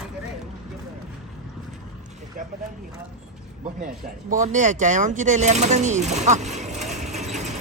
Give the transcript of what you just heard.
บ่แน่ใจ บ่แน่ใจว่ามันจะได้แล่นมาทางนี้อีกบ่